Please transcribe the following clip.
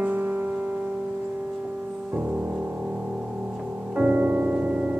(no speech)